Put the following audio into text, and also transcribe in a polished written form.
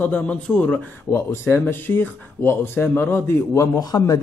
مرتضى منصور وأسامة الشيخ وأسامة راضي ومحمد.